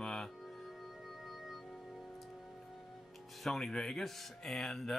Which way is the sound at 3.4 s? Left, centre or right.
Centre.